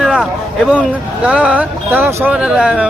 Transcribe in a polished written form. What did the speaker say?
এবং তারা সব।